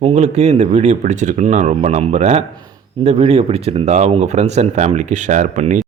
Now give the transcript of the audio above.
உங்களுக்கு இந்த வீடியோ பிடிச்சிருக்குன்னு நான் ரொம்ப நம்புகிறேன். இந்த வீடியோ பிடிச்சிருந்தா உங்கள் ஃப்ரெண்ட்ஸ் அண்ட் ஃபேமிலிக்கு ஷேர் பண்ணி.